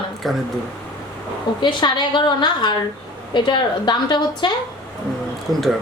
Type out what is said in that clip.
কানের দুল। ওকে, 11.5 আনা। আর এটার দামটা হচ্ছে কোনটা?